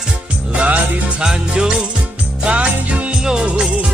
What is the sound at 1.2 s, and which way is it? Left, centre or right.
Music, centre.